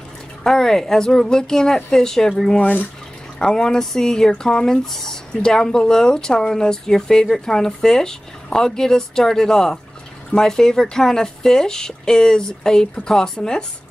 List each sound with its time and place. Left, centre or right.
0.4 s speech: centre
2.6 s speech: left
3.3 s speech: centre